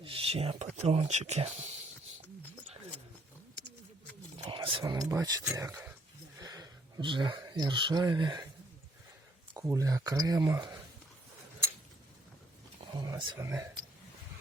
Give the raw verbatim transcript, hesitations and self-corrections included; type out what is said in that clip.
Ще патрончики. Ось вони, бачите, як вже і ржаві, куля окремо. Ось вони.